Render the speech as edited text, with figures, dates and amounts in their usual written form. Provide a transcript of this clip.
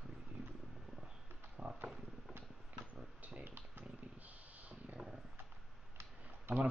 You, plop you, give or take, maybe here. I want to